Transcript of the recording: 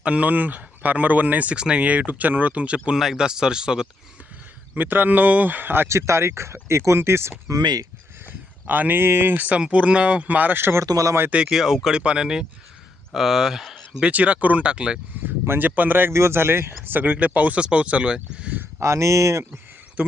Unknown farmer 1969 या YouTube चॅनलवर तुमचे पुन्हा एकदा सहर्ष स्वागत. मित्रांनो, आजची तारीख 29 मे आणि संपूर्ण महाराष्ट्रभर तुम्हाला माहिती आहे की अवकाळी पाण्याने बेचिराख करून टाकलं आहे. म्हणजे 15 एक दिवस झाले सगळीकडे पाऊसच पाऊस चालू आहे आणि तुम्ही.